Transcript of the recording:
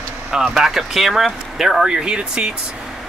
Backup camera. There are your heated seats.